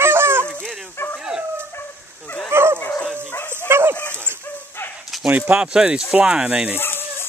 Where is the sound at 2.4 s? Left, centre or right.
Right.